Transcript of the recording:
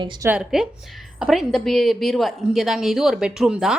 Extra இருக்குது. அப்புறம் இந்த பீர்வா இங்கே தாங்க, இது ஒரு பெட்ரூம் தான்.